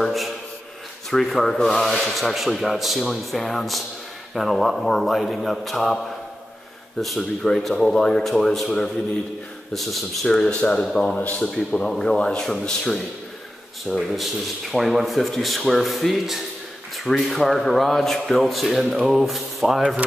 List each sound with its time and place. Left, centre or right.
0.0 s a sound: centre
1.1 s rub: centre
7.0 s rub: centre
9.8 s rub: centre
10.2 s speech: centre
11.1 s speech: left
11.4 s speech: centre
13.9 s rub: centre